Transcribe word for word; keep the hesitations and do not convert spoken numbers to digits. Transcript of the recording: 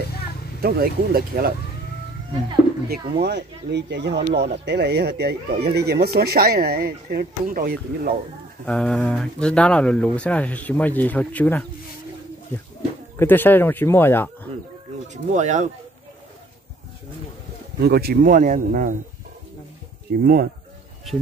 Trong đấy cũng được khía rồi. Thì cũng muốn đi chơi cho họ lo là thế này thì cho đi chơi mất số sai này thì chúng tôi thì tự nhiên lò. À, đó là lũ sẽ là chỉ mua gì cho chú nè. Cái tôi sai trong chỉ mua vậy? Ừ, chỉ mua vậy. Không có chỉ mua nè, nè. Chỉ mua.